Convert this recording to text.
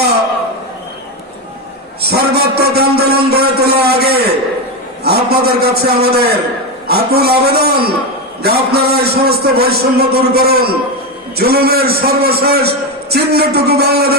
সর্বাত্মক আন্দোলন গড়ে তোলার আগে আপনাদের কাছে আমাদের আকুল আবেদন যে আপনারা এই সমস্ত বৈষম্য দূর করুন। জুলুমের সর্বশেষ চিহ্নটুকু বাংলাদেশ।